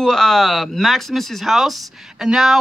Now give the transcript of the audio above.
Maximus's house, and now